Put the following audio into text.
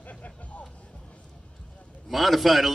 Modified.